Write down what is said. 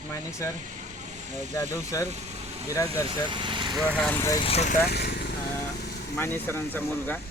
Mane sir, Jadhav sir, Birajdar sir व हा आमचा एक छोटा माने सरांचा मुलगा.